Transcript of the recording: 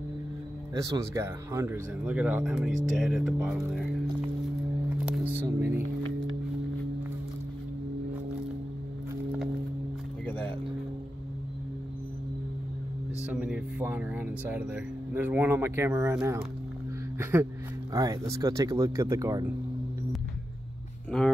This one's got hundreds in. Look at how many's dead at the bottom there. There's so many. Look at that. There's so many flying around inside of there. And there's one on my camera right now. All right, let's go take a look at the garden. All